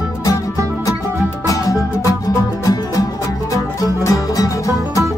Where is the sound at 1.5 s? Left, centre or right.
Left.